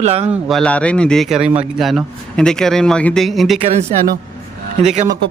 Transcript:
Lang, wala rin, hindi ka rin mag ano, hindi ka rin ano, hindi ka magpa.